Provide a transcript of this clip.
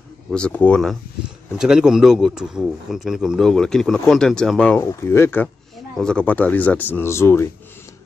Uweze kuona ni mchanganyiko mdogo tu huu, mchanganyiko mdogo, lakini kuna content ambao ukiweka unaweza kupata results nzuri.